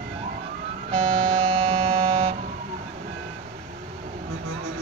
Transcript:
(no speech)